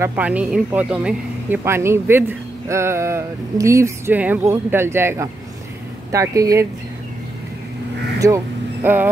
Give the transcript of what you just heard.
पानी इन पौधों में, ये पानी विद लीव्स जो हैं वो डल जाएगा, ताकि ये जो।